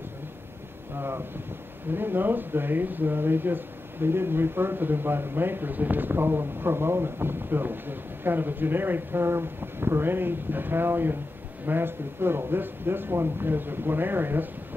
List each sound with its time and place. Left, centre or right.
0.9 s speech: right